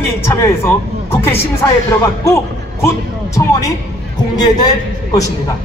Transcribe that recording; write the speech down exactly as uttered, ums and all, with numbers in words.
참여해서 국회 심사에 들어갔고 곧 청원이 공개될 것입니다.